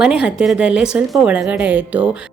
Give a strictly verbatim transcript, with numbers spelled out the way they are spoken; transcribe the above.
ಮನೆ ಹತ್ತಿರದಲ್ಲೇ ಸ್ವಲ್ಪ ಒಳಗಡೆ ಇತ್ತು.